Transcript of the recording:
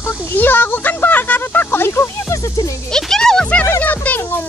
Iya, aku kan bakal karo takok iku. Iki apa jenenge? Iki lho wis arep nyuting.